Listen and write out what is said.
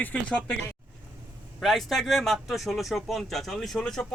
Screen সব থেকে price থাকবে মাত্র 1650, অনলি 1600।